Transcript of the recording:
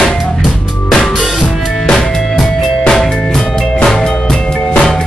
(no speech)